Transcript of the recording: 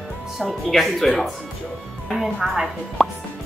效果应该是最好持久的，因为它还可以同时。